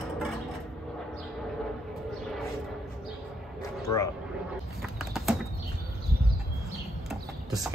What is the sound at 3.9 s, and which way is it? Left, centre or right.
Speech, left.